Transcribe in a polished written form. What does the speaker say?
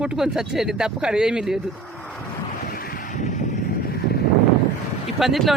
కొట్టుకొని చచ్చేది తప్ప ఏమీ లేదు. ఈ పందిట్లో.